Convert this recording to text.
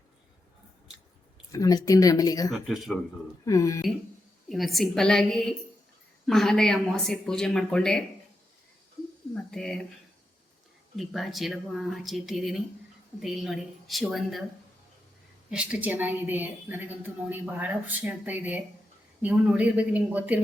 ಆಮೇಲೆ ತಿನ್ರಿ ಆಮೇಲೆ ಈಗ. ಟೇಸ್ಟ್. ಇವತ್ತು ಸಿಂಪಲ್ಲಾಗಿ ಮಹಾಲಯ ಅಮಾವಾಸ್ಯೆ ಪೂಜೆ ಮಾಡಿಕೊಂಡೆ. ಮತ್ತು ದೀಪ ಹಚ್ಚಿ ಎಲ್ಲ ಹಚ್ಚಿ ಇಟ್ಟಿದ್ದೀನಿ. ಮತ್ತು ಇಲ್ಲಿ ನೋಡಿ, ಶಿವಂದು ಎಷ್ಟು ಚೆನ್ನಾಗಿದೆ. ನನಗಂತೂ ನೋಡಿ ಬಹಳ ಖುಷಿ ಆಗ್ತಾ ಇದೆ. ನೀವು ನೋಡಿರ್ಬೇಕು, ನಿಮ್ಗೆ ಗೊತ್ತಿರ್ಬೇಕು.